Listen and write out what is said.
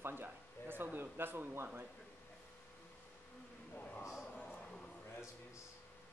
Fungi. That's what we want, right? Marasmius.